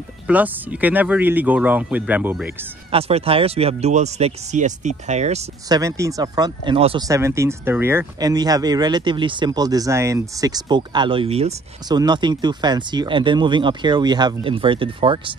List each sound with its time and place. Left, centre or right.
0.3 s speech: centre
2.9 s speech: right
5.8 s speech: centre